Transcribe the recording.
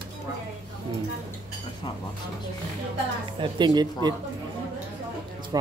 That's not lobster. I think it's